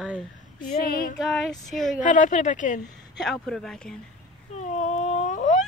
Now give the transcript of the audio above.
Yeah. See, guys, here we go. How do I put it back in? I'll put it back in. Oh.